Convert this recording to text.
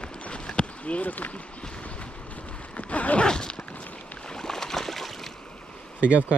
Fais gaffe quand